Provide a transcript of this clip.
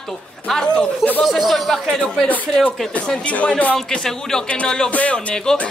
Harto, de vos estoy pajero, pero creo que te sentí bueno, aunque seguro que no lo veo, nego.